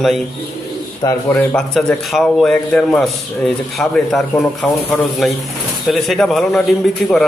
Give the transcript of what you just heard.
নাই, তারপরে বাচ্চা যে খাওয়াবো 1-1.5 মাস এই যে খাবে তার কোনো খাওয়ান খরচ নাই, তাহলে সেটা ভালো না ডিম বিক্রি করা?